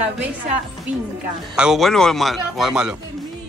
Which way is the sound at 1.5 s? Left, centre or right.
Centre.